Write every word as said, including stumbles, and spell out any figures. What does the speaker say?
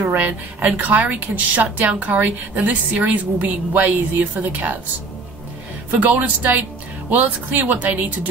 Durant and Kyrie can shut down Curry, then this series will be way easier for the Cavs. For Golden State, well, it's clear what they need to do.